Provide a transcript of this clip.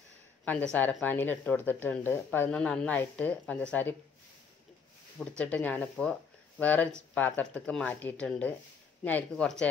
പഞ്ചസാര പാനിയിൽ ഇട്ട് കൊടുത്തിട്ടുണ്ട്. അപ്പോൾ അതൊന്ന് നന്നായിട്ട് പഞ്ചസാര പിടിച്ചിട്ട് ഞാനിപ്പോൾ വേറെ പാത്രത്തേക്ക് മാറ്റിയിട്ടുണ്ട്. ഇനി അതിലേക്ക് കുറച്ച്.